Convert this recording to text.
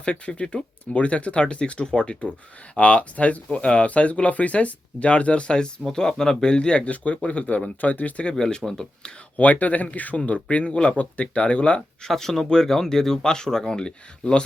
Perfect 52, body থাকছে 36 to 42। সাইজগুলো free size, যার যার সাইজ মতো আপনারা বেল দিয়ে অ্যাডজাস্ট করে পরে ফেলতে পারবেন 36 থেকে 42 পর্যন্ত। হোয়াইটটা দেখেন কি সুন্দর প্রিন্টগুলো প্রত্যেকটা। আর এগুলা 790-এর গাউন দিয়ে দিব 500 টাকা অনলি। লস।